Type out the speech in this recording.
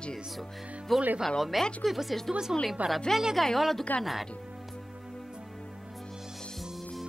Disso. Vou levá-la ao médico e vocês duas vão limpar a velha gaiola do canário.